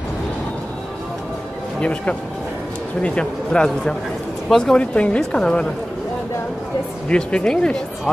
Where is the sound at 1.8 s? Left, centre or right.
Centre.